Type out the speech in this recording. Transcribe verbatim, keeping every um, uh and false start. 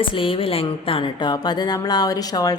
Sleeve length ആണ് കേട്ടോ. അപ്പോൾ അത് നമ്മൾ ആ ഒരു ഷോൾഡർ.